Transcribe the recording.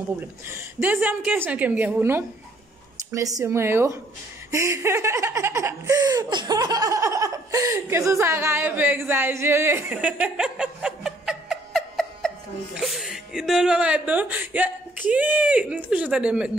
Pwoblèm. Dezyèm kesyon ke m gen pou nou, mesye mwen yo. Kesyon sa ka enpe egzajere. Non, pa non. Ki, m toujou tande.